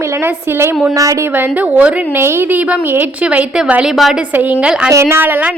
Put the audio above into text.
இல்லைன்னா சிலை முன்னாடி வந்து ஒரு நெய் தீபம் ஏற்றி வைத்து வழிபாடு செய்யுங்கள். என்னாலெல்லாம்.